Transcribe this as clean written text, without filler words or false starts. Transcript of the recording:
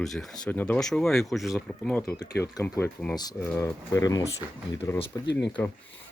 Друзі, сьогодні до вашої уваги хочу запропонувати отакий от комплект у нас переносу гідророзподільника.